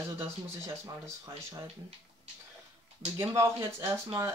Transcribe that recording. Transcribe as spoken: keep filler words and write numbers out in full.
Also das muss ich erstmal alles freischalten. Beginnen wir auch jetzt erstmal.